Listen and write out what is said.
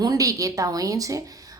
હુંડી કહેતા હોઈએ છીએ.